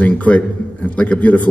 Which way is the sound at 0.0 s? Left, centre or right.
Left.